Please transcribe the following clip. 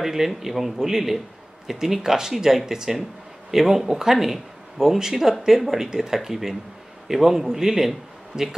পারিলেন এবং বলিলেন যে তিনি কাশী যাইতেছেন এবং ওখানে বংশীদত্তের বাড়িতে থাকিবেন, এবং বলিলেন যে।